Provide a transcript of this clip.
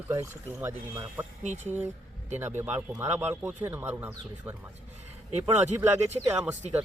કહે છે કે ઉમાદેવી મારા પત્ની છે, તેના બે બાળકો મારા બાળકો છે અને મારું નામ સુરેશ વર્મા છે. એ પણ અજીબ લાગે છે કે આ મસ્તી.